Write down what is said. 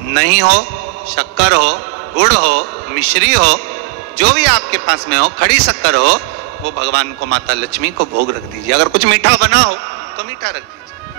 नहीं हो, शक्कर हो, गुड़ हो, मिश्री हो, जो भी आपके पास में हो, खड़ी शक्कर हो, वो भगवान को, माता लक्ष्मी को भोग रख दीजिए। अगर कुछ मीठा बना हो तो मीठा रख दीजिए।